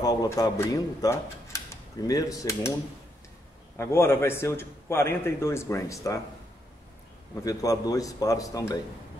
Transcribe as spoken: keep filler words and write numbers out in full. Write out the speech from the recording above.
Válvula tá abrindo, tá? Primeiro, segundo. Agora vai ser o de quarenta e dois grains, tá? Vamos efetuar dois disparos também.